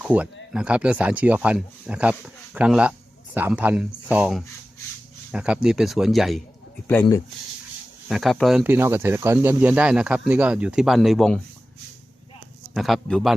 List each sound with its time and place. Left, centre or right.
0.0 s speech: centre
8.0 s speech: centre
12.7 s speech: centre